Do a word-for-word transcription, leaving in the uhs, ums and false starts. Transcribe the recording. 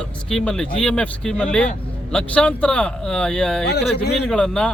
ಸ್ಕೀಮಲ್ಲಿ, G M F ಸ್ಕೀಮಲ್ಲಿ ಲಕ್ಷಾಂತರ ಎಕರೆ ಜಮೀನುಗಳನ್ನು.